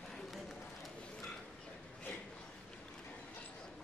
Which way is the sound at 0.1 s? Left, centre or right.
Centre.